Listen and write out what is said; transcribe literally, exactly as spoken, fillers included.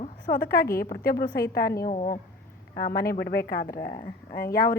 So ಅದಕ್ಕಾಗಿ ಪ್ರತಿಯೊಬ್ಬರು ಸಹಿತ ನೀವು ಮನೆ ಬಿಡಬೇಕಾದ್ರೆ ಯಾವ.